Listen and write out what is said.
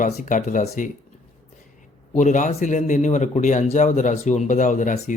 ராசி காற்று ராசி. ஒரு ராசியிலேருந்து எண்ணி வரக்கூடிய அஞ்சாவது ராசி ஒன்பதாவது ராசி.